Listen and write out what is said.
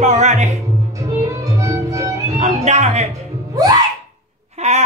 Already. I'm dying. What?